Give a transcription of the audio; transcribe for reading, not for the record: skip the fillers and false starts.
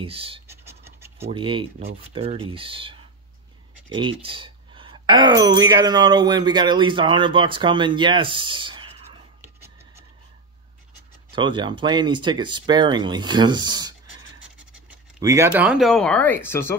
48, no 30s. 8. Oh, we got an auto win. We got at least $100 coming. Yes. Told you, I'm playing these tickets sparingly because we got the hundo. All right, so